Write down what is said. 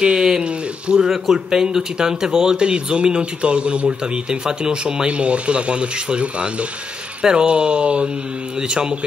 Che pur colpendoti tante volte gli zombie non ti tolgono molta vita, infatti non sono mai morto da quando ci sto giocando. Però diciamo che